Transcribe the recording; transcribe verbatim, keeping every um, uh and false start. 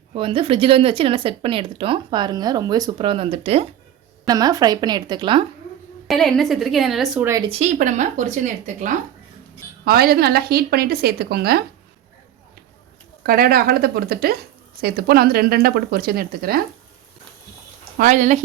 இப்போ வந்து ஃப்ரிட்ஜில் வந்து வச்சு நல்லா செட் பண்ணி எடுத்துட்டோம். பாருங்கள், ரொம்பவே சூப்பராக வந்து வந்துட்டு நம்ம ஃப்ரை பண்ணி எடுத்துக்கலாம். அதில் எண்ணெய் சேர்த்துருக்கு, எண்ணெய் நல்லா சூடாயிடுச்சு. இப்போ நம்ம பொரிச்சு வந்து எடுத்துக்கலாம். ஆயில் வந்து நல்லா ஹீட் பண்ணிவிட்டு சேர்த்துக்கோங்க. கடையோட அகலத்தை பொறுத்துட்டு சேர்த்துப்போம். நான் வந்து ரெண்டு ரெண்டாக போட்டு பொரிச்சு வந்து எடுத்துக்கிறேன். ஆயில் நல்லா.